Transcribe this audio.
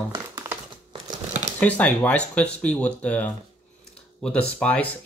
Tastes like Rice Krispie with the spice.